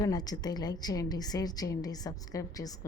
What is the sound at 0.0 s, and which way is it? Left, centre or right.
A woman's voice, centre.